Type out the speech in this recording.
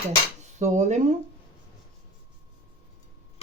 Солимо.